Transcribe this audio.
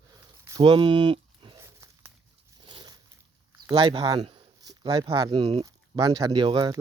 ท่วม ไล่ผ่าน บ้านชั้นเดียวก็